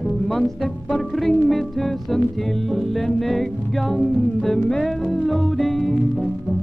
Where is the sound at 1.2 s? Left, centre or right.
Centre.